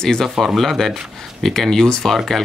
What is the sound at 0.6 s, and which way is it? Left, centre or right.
Speech, centre.